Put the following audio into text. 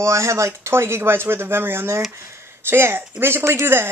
I had like 20 gigabytes worth of memory on there. So yeah, you basically do that.